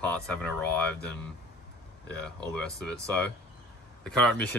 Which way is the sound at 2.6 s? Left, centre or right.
Centre.